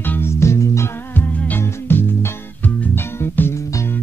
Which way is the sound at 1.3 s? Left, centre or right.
Left.